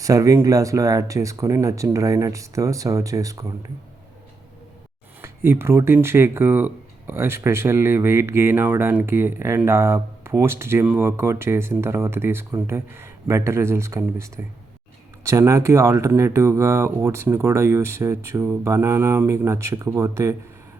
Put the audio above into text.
Serving గ్లాస్లో add చేసుకొని నచ్చిన డ్రై నట్స్తో సర్వ్ చేసుకోండి. ఈ protein shake especially weight gain అవ్వడానికి అండ్ ఆ post gym work out చేసిన తర్వాత తీసుకుంటే బెటర్ రిజల్ట్స్ కనిపిస్తాయి. చనాకి ఆల్టర్నేటివ్గా ఓట్స్ని కూడా యూస్ చేయొచ్చు. బనానా మీకు నచ్చకపోతే.